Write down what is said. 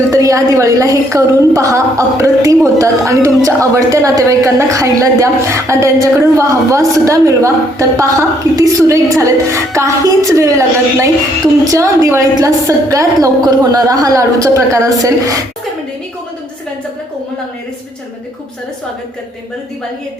तर या दिवाळीला हे करून पहा, अप्रतिम होतात आणि तुमच्या आवडत्या नातेवाईकांना खायला द्या आणि त्यांच्याकडून वाहवासुद्धा मिळवा. तर पहा किती सुरेख झालेत, काहीच वेळ लागत नाही. तुमच्या दिवाळीतला सगळ्यात लवकर होणारा हा लाडूचा प्रकार असेल. नमस्कार मंडळी, मी कोमल तुमचं सगळ्यांचं आपल्या कोमल अंगणे रेसिपी चॅनलमध्ये खूप सारं स्वागत करते. बरं, दिवाळी येते.